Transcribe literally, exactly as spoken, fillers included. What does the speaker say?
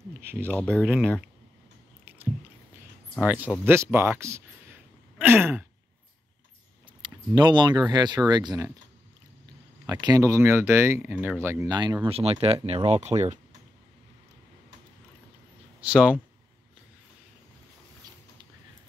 She's all buried in there. All right, so this box no longer has her eggs in it. I candled them the other day, and there was like nine of them or something like that, and they were all clear. So